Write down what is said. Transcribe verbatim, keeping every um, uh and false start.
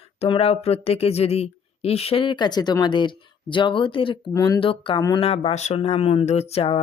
তোমরাও প্রত্যেকে যদি ঈশ্বরের কাছে তোমাদের জগতের মন্দ কামনা বাসনা, মন্দ চাওয়া।